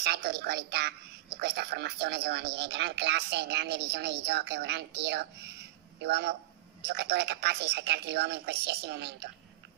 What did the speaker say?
Salto di qualità in questa formazione giovanile, gran classe, grande visione di gioco, gran tiro, l'uomo, giocatore capace di saltarti l'uomo in qualsiasi momento.